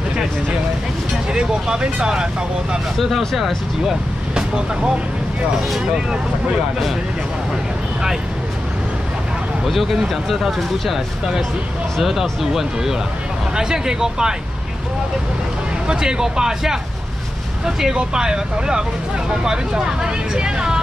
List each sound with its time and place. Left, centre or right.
1.3 s speech: right
3.0 s speech: centre
4.4 s speech: centre
9.7 s speech: centre
15.9 s speech: centre